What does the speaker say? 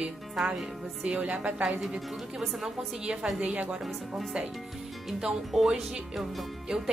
Sabe? Você olhar pra trás e ver tudo que você não conseguia fazer e agora você consegue. Então hoje eu